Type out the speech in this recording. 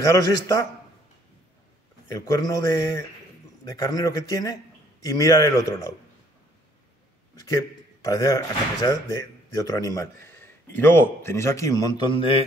Fijaros esta, el cuerno de carnero que tiene, y mirar el otro lado. Es que parece hasta que sea de otro animal. Y luego tenéis aquí un montón de...